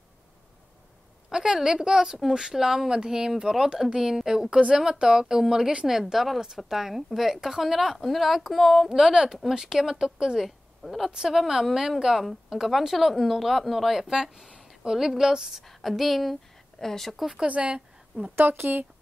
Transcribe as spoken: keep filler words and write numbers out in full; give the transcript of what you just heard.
אוקיי, ליפ גלוס מושלם, מדהים, ורוד עדין, הוא כזה מתוק, הוא מרגיש נהדר על השפתיים, וככה הוא נראה, הוא נראה כמו, לא יודעת, משקה מתוק כזה. הוא נראה צבע מהמם גם, הגוון שלו נורא נורא יפה. הוא ליפ גלוס עדין, שקוף כזה, מתוקי.